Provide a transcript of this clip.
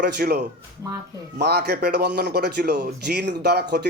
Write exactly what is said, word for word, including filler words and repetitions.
করেছিল? মাকে। মাকে পেট বন্ধন করেছিল, জিন দ্বারা ক্ষতি।